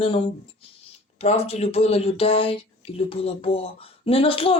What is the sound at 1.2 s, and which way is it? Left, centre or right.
Speech, left.